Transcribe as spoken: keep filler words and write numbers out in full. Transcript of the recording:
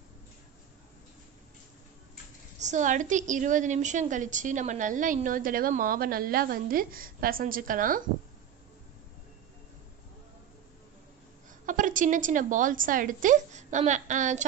So அடுத்து இருபது நிமிஷம் கழித்து நம்ம நல்லா இன்னொரு தடவை மாவை நல்லா வந்து பிசைஞ்சுக்கலாம். அப்புறம் சின்ன சின்ன பால்ஸாக எடுத்து நம்ம.